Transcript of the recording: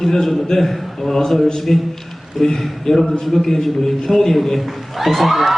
기다려줬는데 와서 열심히 우리 여러분들 즐겁게 해준 우리 형훈이에게 박수 한번.